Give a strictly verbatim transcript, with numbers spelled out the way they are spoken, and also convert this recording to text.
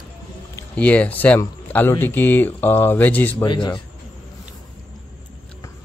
ये सेम आलू टिक्की wages burger.